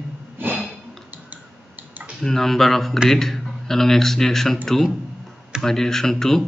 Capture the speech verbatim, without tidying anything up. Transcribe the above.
Number of grid along x direction two, y direction two.